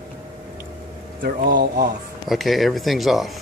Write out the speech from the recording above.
They're all off. Okay, everything's off.